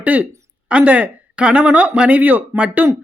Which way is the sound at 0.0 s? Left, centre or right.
Right.